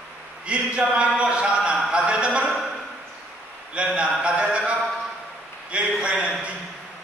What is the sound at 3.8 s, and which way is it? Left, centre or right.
Speech, centre.